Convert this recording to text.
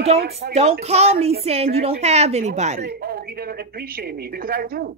Don't call me saying you don't have anybody. Say, oh, he doesn't appreciate me, because I do.